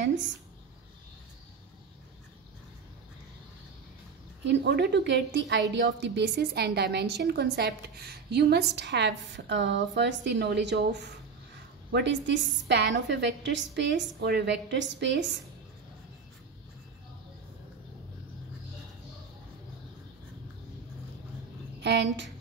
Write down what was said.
In order to get the idea of the basis and dimension concept, you must have first the knowledge of what is the span of a vector space or a vector space, and